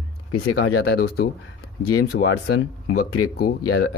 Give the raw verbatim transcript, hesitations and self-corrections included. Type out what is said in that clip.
किसे कहा जाता है दोस्तों? जेम्स वाटसन व क्रिक को या।